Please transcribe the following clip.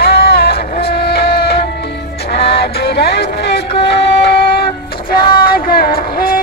याद रंग को जागा है।